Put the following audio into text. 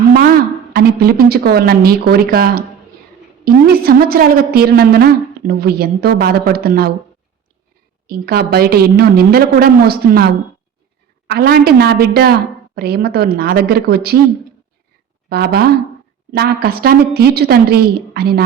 అమ్మా అని పిలిపించుకోవాలన్న నీ కోరిక ఇన్ని సంవత్సరాలుగా తీరనందున నువ్వు ఎంతో బాధపడుతున్నావు. ఇంకా బయట ఎన్నో నిందలు కూడా మోస్తున్నావు. అలాంటి నా బిడ్డ ప్రేమతో నా దగ్గరకు వచ్చి, బాబా నా కష్టాన్ని తీర్చు తండ్రి అని నా